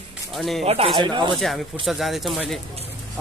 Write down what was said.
अनि केही छैन, अब चाहिँ हामी फुटसल जाँदैछौँ। मैले।